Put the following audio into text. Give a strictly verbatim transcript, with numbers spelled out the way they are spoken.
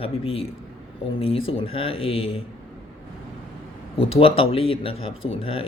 ครับพี่ๆองค์นี้ ศูนย์ห้า เอ ปู่ทวดเตารีดนะครับ ศูนย์ห้า